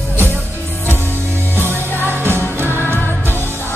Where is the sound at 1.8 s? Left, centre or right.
Right.